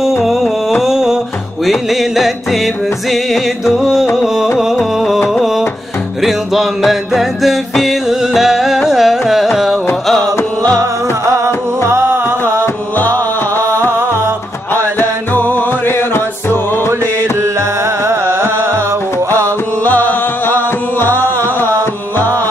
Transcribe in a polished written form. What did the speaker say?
وليلة بزيدوا رضا مدد في الله. الله الله الله على نور رسول الله. الله الله.